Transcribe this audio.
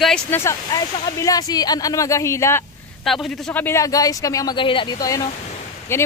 Guys, sa kabila si An-An magahila. Tapos dito sa kabila guys, kami ang magahila dito. Ayan oh. Yan.